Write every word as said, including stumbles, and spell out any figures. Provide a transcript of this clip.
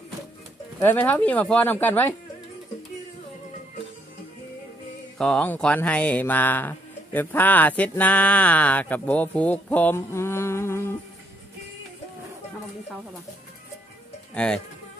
เอ้ยไม่เท่ามีมาฟอนำกันไว้ ของขวัญให้มาเป็นผ้าเช็ดหน้ากับโบผูกผม เอามากินข้าวครับ เอ้ย